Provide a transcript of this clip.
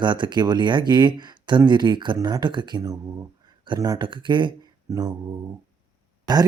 ಅಪಘಾತಕ್ಕೆ ಬಲಿಯಾಗಿ ತಂದಿರಿ ಕರ್ನಾಟಕಕ್ಕೆ ನೋವು, ಕರ್ನಾಟಕಕ್ಕೆ ನೋವು.